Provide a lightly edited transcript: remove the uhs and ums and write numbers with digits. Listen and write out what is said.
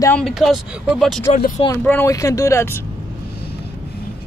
Down because we're about to drop the phone. Bro, no, we can't do that.